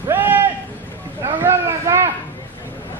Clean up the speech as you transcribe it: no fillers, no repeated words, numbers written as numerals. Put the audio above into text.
Hey!